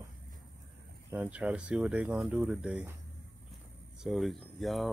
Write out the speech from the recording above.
Gonna try to see what they gonna do today. So y'all.